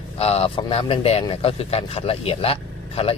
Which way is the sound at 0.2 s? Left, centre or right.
Left.